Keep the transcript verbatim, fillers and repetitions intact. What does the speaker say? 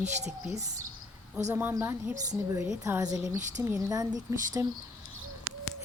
Biz. O zaman ben hepsini böyle tazelemiştim, yeniden dikmiştim.